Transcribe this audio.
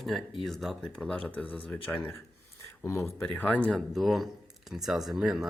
І здатний пролежати за звичайних умов зберігання до кінця зими.